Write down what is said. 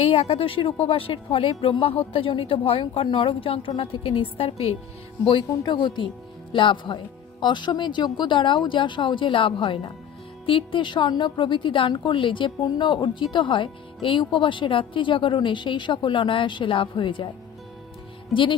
এই একাদশীর উপবাসের ফলে ব্রহ্মাহত্যাজনিত ভয়ঙ্কর নরক যন্ত্রণা থেকে নিস্তার পেয়ে বৈকুণ্ঠ গতি লাভ হয়। অশ্বমেধ যজ্ঞ দ্বারাও যা সহজে লাভ হয় না, তীর্থে স্বর্ণ প্রভৃতি দান করলে যে পুণ্য অর্জিত হয়, এই উপবাসে রাত্রি জাগরণে সেই সকল অনায়াসে লাভ হয়ে যায়। যিনি